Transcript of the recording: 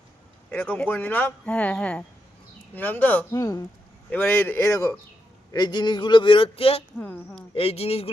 এরকম করে নিলাম। হ্যাঁ হ্যাঁ, নিলাম তো। হুম। এবার এরকম এই জিনিসগুলো বেরোচ্ছে। হুম হুম। এই জিনিসগুলো।